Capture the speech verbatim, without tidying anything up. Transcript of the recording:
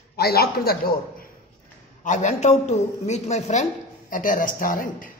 I locked the door. I went out to meet my friend at a restaurant.